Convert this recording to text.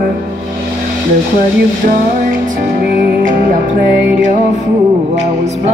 Look what you've done to me. I played your fool. I was blind.